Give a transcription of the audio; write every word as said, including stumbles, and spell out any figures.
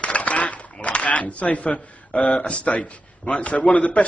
Like that, or like that. And say for uh, a steak, right? So one of the best.